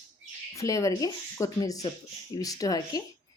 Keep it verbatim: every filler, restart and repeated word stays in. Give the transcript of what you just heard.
ಫ್ಲೇವರ್ಗೆ ಕೊತ್ತಂಬರಿ ಸೊಪ್ಪು, ಇವಿಷ್ಟು ಹಾಕಿ.